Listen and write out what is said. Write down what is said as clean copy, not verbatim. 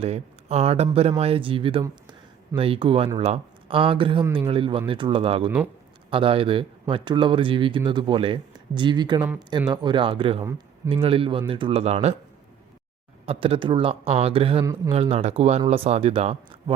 ആഡംബരമായ ജീവിതം നയിക്കുവാനുള്ള ആഗ്രഹം നിങ്ങളിൽ വന്നിട്ടുള്ളതാകുന്നു. അതായത് മറ്റുള്ളവർ ജീവിക്കുന്നത് പോലെ ജീവിക്കണം എന്ന ഒരാഗ്രഹം നിങ്ങളിൽ വന്നിട്ടുള്ളതാണ്. അത്തരത്തിലുള്ള ആഗ്രഹങ്ങൾ നടക്കുവാനുള്ള സാധ്യത.